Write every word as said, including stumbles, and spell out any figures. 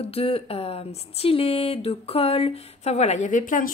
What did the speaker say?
De euh, stylet, de colle, enfin voilà, il y avait plein de